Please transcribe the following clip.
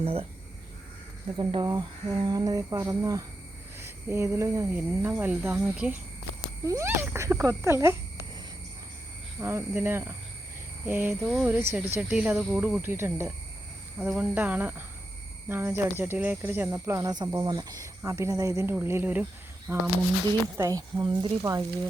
ഇത് കണ്ടോ, അങ്ങനെ പറന്ന ഏതിലോ ഞാൻ എന്നാ വലുതാ നോക്കി, കൊത്തല്ലേ. ഇതിന് ഏതോ ഒരു ചെടിച്ചട്ടിയിൽ അത് കൂട് കൂട്ടിയിട്ടുണ്ട്. അതുകൊണ്ടാണ് ഞാൻ ചെടിച്ചട്ടിയിലേക്ക് ചെന്നപ്പോഴാണ് ആ സംഭവം വന്നത്. പിന്നെ അതാ ഇതിന്റെ ഉള്ളിലൊരു മുന്തിരി തൈ, മുന്തിരി പാകി.